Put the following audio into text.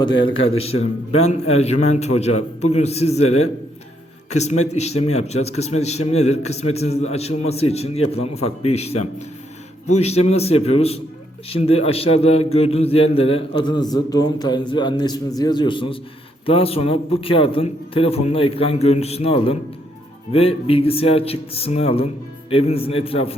Değerli kardeşlerim, ben Ercüment Hoca. Bugün sizlere kısmet işlemi yapacağız. Kısmet işlemi nedir? Kısmetinizin açılması için yapılan ufak bir işlem. Bu işlemi nasıl yapıyoruz? Şimdi aşağıda gördüğünüz yerlere adınızı, doğum tarihinizi ve anne isminizi yazıyorsunuz. Daha sonra bu kağıdın telefonla ekran görüntüsünü alın ve bilgisayar çıktısını alın. Evinizin etrafında.